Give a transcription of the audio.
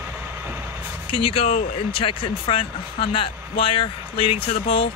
Can you go and check in front on that wire leading to the pole?